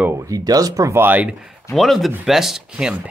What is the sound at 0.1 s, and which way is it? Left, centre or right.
Speech, right.